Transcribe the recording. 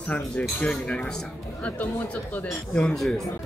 39になりました。あともうちょっとで 40です。